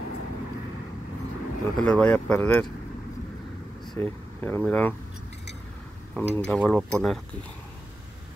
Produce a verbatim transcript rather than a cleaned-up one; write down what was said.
No se les vaya a perder. Sí, ya lo miraron. La vuelvo a poner aquí.